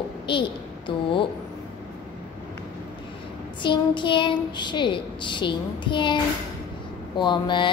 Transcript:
一读。今天是晴天，我们。